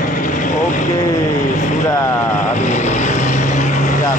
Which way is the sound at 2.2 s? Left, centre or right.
Left.